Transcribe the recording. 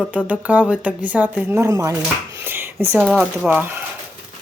То до кави так взяти нормально. Взяла два.